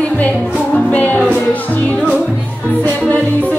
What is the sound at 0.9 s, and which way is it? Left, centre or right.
Music, left.